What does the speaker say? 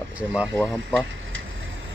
Kasi mahuwahan pa.